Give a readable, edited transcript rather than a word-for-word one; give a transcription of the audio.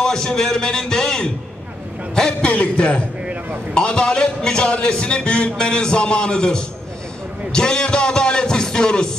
Savaşı vermenin değil, hep birlikte adalet mücadelesini büyütmenin zamanıdır. Gelirde adalet istiyoruz.